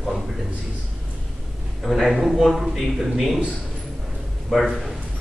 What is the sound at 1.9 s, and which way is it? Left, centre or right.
A man's voice, centre.